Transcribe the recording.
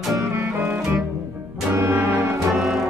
(no speech)